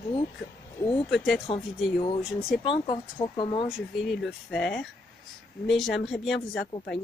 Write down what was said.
Ou peut-être en vidéo. Je ne sais pas encore trop comment je vais le faire, mais j'aimerais bien vous accompagner.